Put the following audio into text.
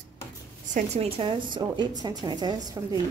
centimeters or 8 centimeters from the